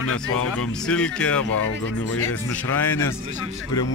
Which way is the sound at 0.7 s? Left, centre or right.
Centre.